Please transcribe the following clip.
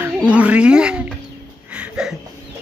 उड़ रही है।